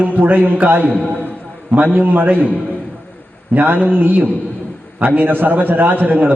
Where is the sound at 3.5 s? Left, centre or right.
Right.